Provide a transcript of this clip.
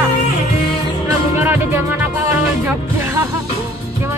Lagunya rada zaman aku orang Jogja. Zaman.